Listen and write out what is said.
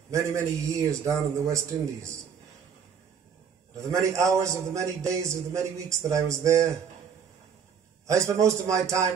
Many, many years down in the West Indies. Of the many hours, of the many days, of the many weeks that I was there, I spent most of my time.